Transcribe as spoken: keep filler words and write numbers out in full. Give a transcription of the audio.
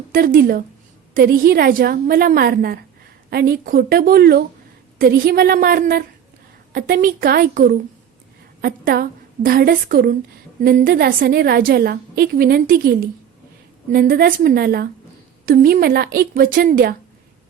उत्तर दिलं तरीही राजा मला मारणार आणि खोटं बोललो तरीही मला मारणार. आता मी काय करू? आत्ता धाडस करून नंददासाने राजाला एक विनंती केली. नंददास म्हणाला, तुम्ही मला एक वचन द्या.